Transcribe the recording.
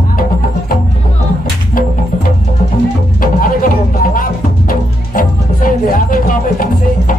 Are kebun balap. Sing ndekane kopi bersih.